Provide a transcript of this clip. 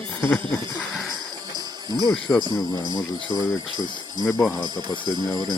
Ну, сейчас не знаю, може, чоловік щось небагато последнее время.